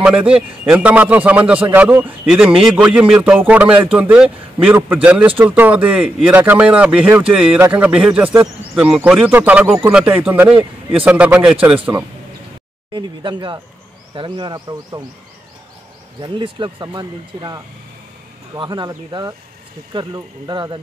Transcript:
అనేది ఎంత మాత్రం సమంజసం కాదు. ఇది మీ గొయ్యి మీరు తవ్వుకోవడమే అవుతుంది. మీరు జర్నలిస్టులతో అది ఈ రకంగా బిహేవ్ చేస్తే కొరియుతో తలగొక్కున్నట్టే అవుతుందని ఈ సందర్భంగా హెచ్చరిస్తున్నాం. లేని విధంగా తెలంగాణ ప్రభుత్వం జర్నలిస్టులకు సంబంధించిన వాహనాల మీద స్టిక్కర్లు ఉండరాదని.